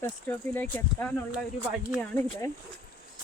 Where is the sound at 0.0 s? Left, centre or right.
Centre.